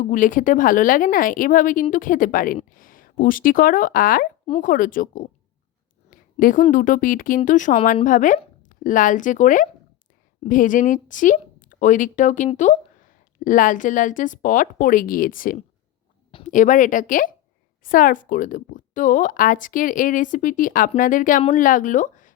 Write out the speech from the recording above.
গুলে খেতে ভালো লাগে না, এভাবে কিন্তু খেতে পারেন, পুষ্টিকরও আর মুখরোচকও। দেখুন দুটো পিঠ কিন্তু সমানভাবে লালচে করে ভেজে নিচ্ছি, ওই দিকটাও কিন্তু লালচে লালচে স্পট পড়ে গিয়েছে। এবার এটাকে সার্ভ করে দেবো। তো আজকের এই রেসিপিটি আপনাদের কেমন লাগলো?